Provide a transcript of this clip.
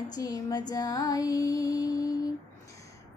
मजाई.